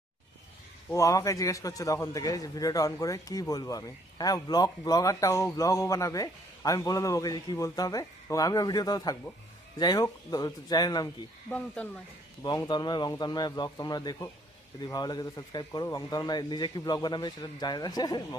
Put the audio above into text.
ও আমাকে জিজ্ঞেস করছে তখন থেকে যে ভিডিওটা অন করে কি বলবো আমি। হ্যাঁ, ব্লগারটা ও ব্লগও বানাবে, আমি বলে দেবো ওকে যে কি বলতে হবে, এবং আমিও ভিডিওতেও থাকবো। যাই হোক, চ্যানেল নাম কি? বং তন্ময়। বং তন্ময়, বং তন্ময় ব্লগ তোমরা দেখো, যদি ভালো লাগে তো সাবস্ক্রাইব করো। বং তন্ময় নিজে কি ব্লগ বানাবে সেটা জানে না।